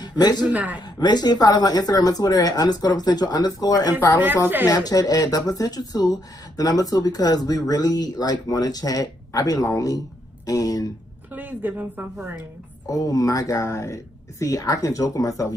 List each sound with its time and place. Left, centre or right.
0.0 s a woman's voice: left
0.5 s speech: centre
0.7 s speech: left
11.3 s speech: right
12.4 s speech: left